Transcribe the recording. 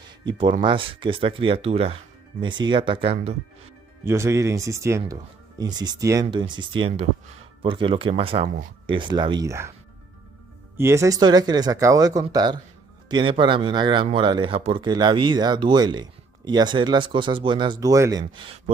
Y por más que esta criatura me siga atacando, yo seguiré insistiendo, insistiendo, insistiendo, porque lo que más amo es la vida. Y esa historia que les acabo de contar tiene para mí una gran moraleja, porque la vida duele y hacer las cosas buenas duelen.